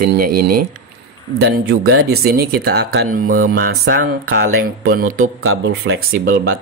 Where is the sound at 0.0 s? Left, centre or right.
Right.